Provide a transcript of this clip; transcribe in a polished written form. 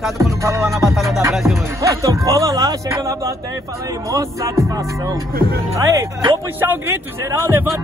Quando cola lá na Batalha da Brasilândia. Então cola lá, chega na plateia e fala aí, mó satisfação. Aí, vou puxar o grito, geral levanta.